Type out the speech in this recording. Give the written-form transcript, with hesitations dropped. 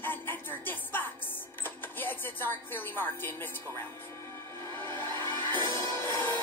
And enter this box. The exits aren't clearly marked in Mystical Realms.